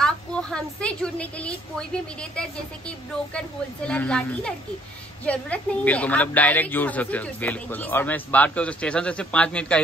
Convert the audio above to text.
आपको हमसे जुड़ने के लिए कोई भी मीडिएटर जैसे कि ब्रोकर, होलसेलर या डीलर की जरूरत नहीं है। बिल्कुल, मतलब डायरेक्ट जुड़ सकते हो। बिल्कुल। और मैं बात करूँ तो स्टेशन से सिर्फ 5 मिनट का।